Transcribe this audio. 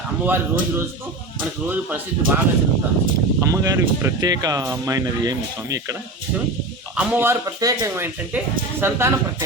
అమ్మవారి రోజు రోజుకు మనకు రోజు ప్రసిద్ధి బాగా జరుగుతుంది. అమ్మగారి ప్రత్యేకమైనది ఏమి స్వామి ఇక్కడ? అమ్మవారు ప్రత్యేకంగా ఏంటంటే సంతానం ప్రత్యేకం.